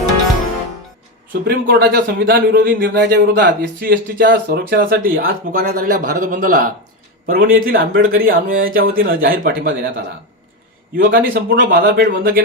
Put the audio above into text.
Supreme कोर्टाच्या संविधान विरोधी निर्णयाच्या विरोधात SC STच्या संरक्षणासाठी आज पुकारण्यात आलेल्या भारत बंदला परभणी येथील आंबेडकरी अनुयायांच्या वतीनं जाहीर पाठिंबा देण्यात आला. युवकांनी संपूर्ण बाजारपेठ बंद केल्या.